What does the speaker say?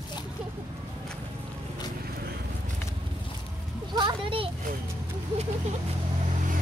พ่อดูดิ